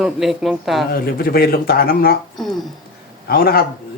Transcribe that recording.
เลขหลวงตา เออหรือมันจะไปเห็นหลวงตาน้ำเนาะ อืม เอานะครับ